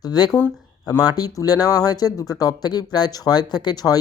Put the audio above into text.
তো দেখুন মাটি তুলে নেওয়া হয়েছে দুটো টব থেকেই, প্রায় 6 থেকে 6।